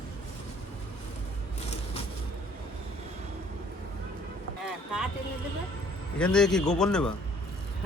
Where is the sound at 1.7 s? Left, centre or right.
Centre.